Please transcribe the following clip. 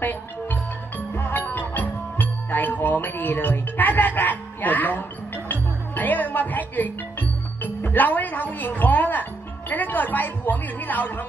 ใจคอไม่ดีเลย แป๊ะแป๊ะแป๊ะ หมดแล้ว อันนี้มันมาแพ้อีก เราไม่ได้ทำผู้หญิงท้องอ่ะแล้วถ้าเกิดไปผัวมาอยู่ที่เราทำ